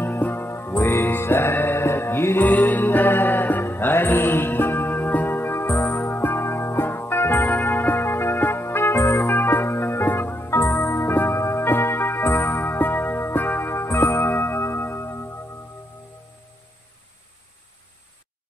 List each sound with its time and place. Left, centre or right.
0.0 s music: left
2.4 s music: left
14.2 s music: left